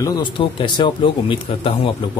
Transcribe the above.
Hello दोस्तों, कैसे हो आप लोग। उम्मीद करता हूँ आप लोग।